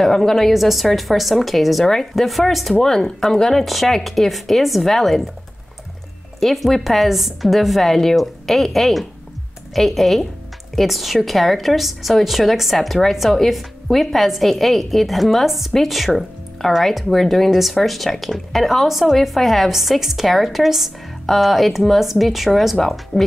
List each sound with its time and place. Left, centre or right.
0.0 s a woman's voice: centre
6.4 s a woman's voice: centre